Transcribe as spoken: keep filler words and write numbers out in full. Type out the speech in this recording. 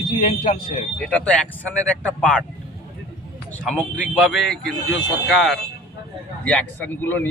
এন্ট্রান্সে। এটা তো অ্যাকশনের একটা পার্ট। সামগ্রিকভাবে কেন্দ্রীয় সরকার যে অ্যাকশনগুলো।